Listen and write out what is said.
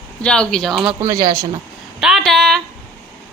যাও কি যাও, আমার কোনো যায় আসে না। টাটা।